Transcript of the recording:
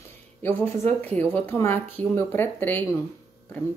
Eu vou fazer o quê? Eu vou tomar aqui o meu pré-treino pra mim.